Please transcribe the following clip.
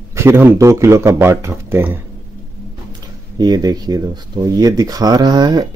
फिर हम 2 किलो का बाट रखते हैं। ये देखिए दोस्तों, ये दिखा रहा है।